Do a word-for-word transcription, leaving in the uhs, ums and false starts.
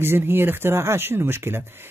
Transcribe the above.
زين، هي الاختراعات شنو المشكلة؟